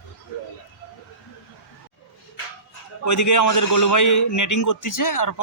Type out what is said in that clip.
ওইদিকে আমাদের গোলু ভাই নেটিং করতেছে আর।